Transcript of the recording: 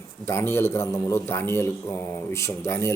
దానియేలు గ్రంథంలో దానియేలు విషయం, దానియేలు.